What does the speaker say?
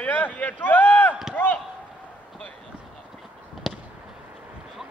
Yeah, drop! Drop!